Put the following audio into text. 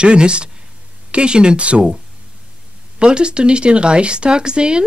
Schön ist, gehe ich in den Zoo. Wolltest du nicht den Reichstag sehen?